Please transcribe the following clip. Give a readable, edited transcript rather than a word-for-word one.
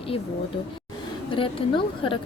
і воду. Ретинол.